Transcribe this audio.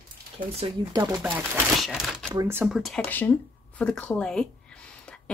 Okay, so you double bag that shit. Bring some protection for the clay.